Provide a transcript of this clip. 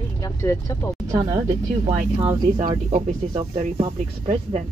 Up to the top of the tunnel, the two white houses are the offices of the Republic's president.